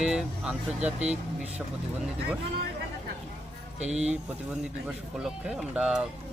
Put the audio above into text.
আন্তর্জাতিক বিশ্ব প্রতিবন্ধী দিবস। এই প্রতিবন্ধী দিবস উপলক্ষে আমরা